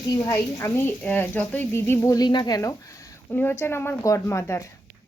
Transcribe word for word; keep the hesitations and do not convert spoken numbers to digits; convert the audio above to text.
ভাই, আমি যতই দিদি বলি না কেন, উনি হচ্ছেন আমার গডমাদার।